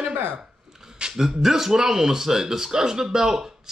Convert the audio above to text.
About? This what I want to say. Discussion about.